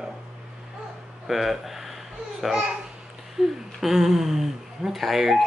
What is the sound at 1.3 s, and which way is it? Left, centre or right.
A woman's voice, centre.